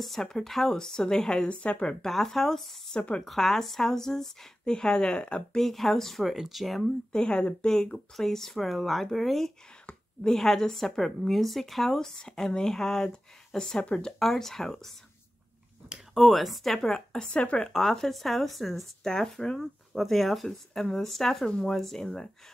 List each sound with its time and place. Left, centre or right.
0.0 s a woman's voice: centre
2.0 s speech: centre
2.9 s a woman's voice: centre
3.3 s a woman's voice: centre
5.6 s speech: centre
7.1 s a woman's voice: centre
14.2 s speech: centre
16.2 s speech: centre
17.7 s speech: centre
19.6 s a woman's voice: centre